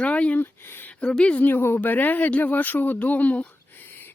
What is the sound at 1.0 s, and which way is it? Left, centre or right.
Speech, left.